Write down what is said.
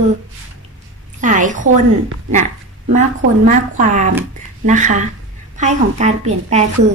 หลายคนนะมากคนมากความนะคะไพ่ของการเปลี่ยนแปลงคือ